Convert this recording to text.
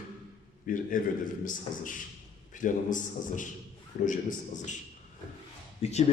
Bir ev ödevimiz hazır. Planımız hazır. Projemiz hazır.